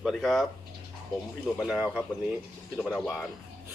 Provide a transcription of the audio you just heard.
สวัสดีครับ ผมพี่หนุ่มมะนาวครับ วันนี้พี่หนุ่มมะนาวหวาน